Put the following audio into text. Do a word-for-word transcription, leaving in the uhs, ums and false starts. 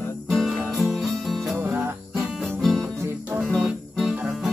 Saura. Sipoton.